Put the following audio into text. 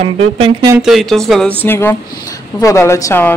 Był pęknięty i to z niego woda leciała.